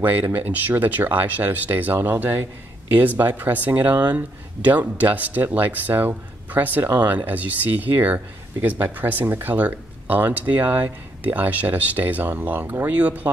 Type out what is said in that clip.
Way to ensure that your eyeshadow stays on all day is by pressing it on. Don't dust it like so. Press it on as you see here, because by pressing the color onto the eye, the eyeshadow stays on longer. The more you apply,